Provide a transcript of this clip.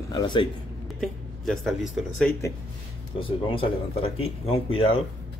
Al aceite. Ya está listo el aceite. Entonces vamos a levantar aquí con cuidado.